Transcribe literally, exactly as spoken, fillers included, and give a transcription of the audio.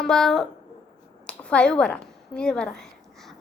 Number five പറ, നീ പറ.